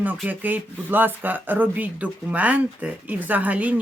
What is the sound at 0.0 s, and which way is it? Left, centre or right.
Speech, right.